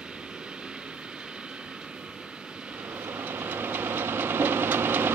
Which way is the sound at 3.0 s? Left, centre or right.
Right.